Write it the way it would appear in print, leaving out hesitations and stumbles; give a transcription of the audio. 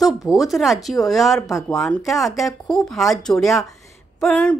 तो बहुत राजी होया और भगवान के आगे खूब हाथ जोड़िया। पण।